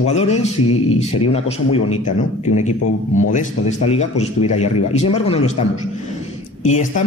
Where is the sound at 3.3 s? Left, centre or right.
Left.